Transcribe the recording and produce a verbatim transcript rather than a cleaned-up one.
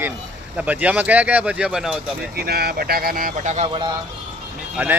એટલે ભજીયામાં કયા કયા ભજીયા બનાવો તમે? મેથીના, બટાકાના, બટાકા વડા. અને